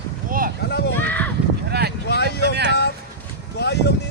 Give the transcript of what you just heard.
Вот. Головой. Играть, Никита, на мяч. Вдвоем там. Вдвоем.